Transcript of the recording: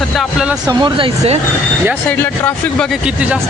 सध्या आपल्याला समोर जायचंय. या साईडला ट्रॅफिक बघा किती जास्त.